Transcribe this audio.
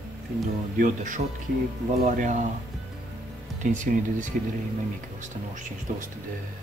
Fiind o diodă Schottky, valoarea tensiunii de deschidere e mai mică, 195-200 de